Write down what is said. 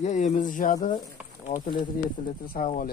Emizishadi, 6 litr, 7 litr sog'ib.